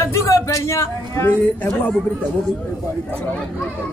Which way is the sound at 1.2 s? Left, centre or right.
Left.